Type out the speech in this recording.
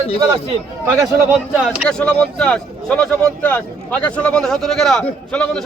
পাকা 1650, 1650, 1650, পাকা 1650, 17 গেরা 1650।